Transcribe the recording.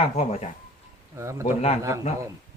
างพร้อมอาจารย์ เออมัน บนล่างครับเนาะ พร้อม